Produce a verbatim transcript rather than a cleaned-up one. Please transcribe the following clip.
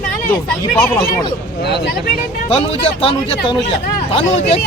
ఇదో ఈ పాపలు అనుకోండి, తనూజ, తనూజ, తనూజ, తనూజ.